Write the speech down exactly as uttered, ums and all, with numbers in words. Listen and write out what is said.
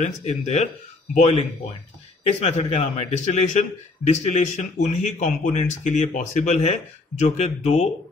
In their boiling point. इस method का नाम है डिस्टिलेशन। डिस्टिलेशन उन्हीं कंपोनेंट्स के लिए पॉसिबल है जो कि दो।